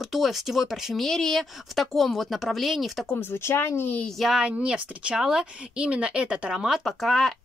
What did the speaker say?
Крутой в сетевой парфюмерии в таком вот направлении, в таком звучании я не встречала. Именно этот аромат пока.